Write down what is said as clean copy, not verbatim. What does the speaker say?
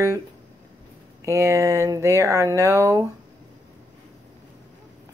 And there are no